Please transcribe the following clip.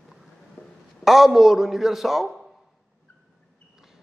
Amor universal.